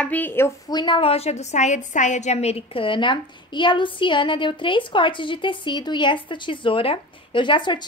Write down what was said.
Eu fui na loja do Saia de Saia de Americana e a Luciana deu 3 cortes de tecido e esta tesoura. Eu já sorteei.